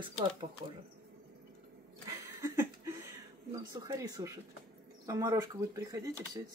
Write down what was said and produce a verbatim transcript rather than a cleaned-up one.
Склад похоже. Но сухари сушит. Потом Морошка будет приходить и все это.